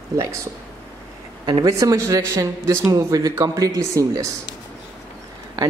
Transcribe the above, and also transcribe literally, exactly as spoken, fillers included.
Like so. And with some introduction, this move will be completely seamless. And